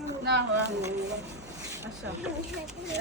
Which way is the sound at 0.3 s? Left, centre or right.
Right.